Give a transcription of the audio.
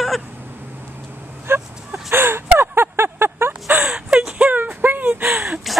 I can't breathe.